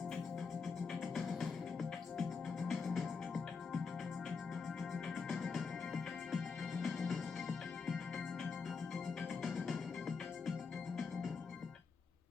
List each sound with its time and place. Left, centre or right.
1.0 s music: centre
4.9 s music: centre